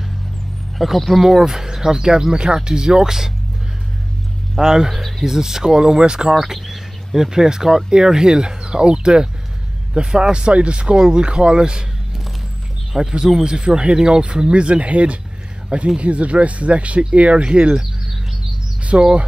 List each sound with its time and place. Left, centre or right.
0.7 s speech: centre
1.2 s speech: centre
4.6 s speech: centre
6.3 s speech: centre; by 11.8 s right
12.9 s speech: right
14.6 s speech: right
18.9 s speech: right